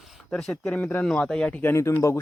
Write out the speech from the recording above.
तर शेतकरी मित्रांनो, आता या ठिकाणी तुम्ही बघू.